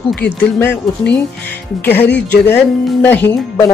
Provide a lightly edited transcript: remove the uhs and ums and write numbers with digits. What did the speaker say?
के दिल में उतनी गहरी जगह नहीं बना।